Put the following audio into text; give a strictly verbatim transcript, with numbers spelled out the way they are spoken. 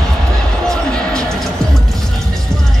Bitch, I'm going through something, that's why.